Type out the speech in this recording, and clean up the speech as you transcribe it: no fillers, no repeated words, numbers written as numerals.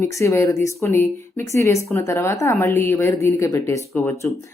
Mixie wire తీసుకుని mixie వేసుకున్న తర్వాత మళ్ళీ ఈ వైర్ దీనికే పెట్టేసుకోవచ్చు.